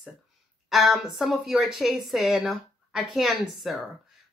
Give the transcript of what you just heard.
Some of you are chasing a Cancer.